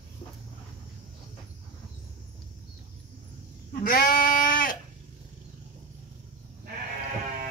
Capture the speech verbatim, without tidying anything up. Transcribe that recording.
(no speech)